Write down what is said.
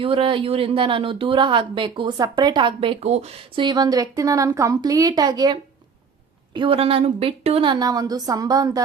ಇವರಿಂದ ನಾನು ದೂರ ಆಗಬೇಕು, ಸಪ್ರೇಟ್ ಆಗಬೇಕು. ಸೊ ಈ ಒಂದು ವ್ಯಕ್ತಿನ ನಾನು ಕಂಪ್ಲೀಟ್ ಆಗಿ ಇವರನ್ನ ನಾನು ಬಿಟ್ಟು ನನ್ನ ಒಂದು ಸಂಬಂಧ.